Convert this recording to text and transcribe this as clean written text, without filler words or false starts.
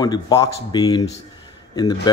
Want to do box beams in the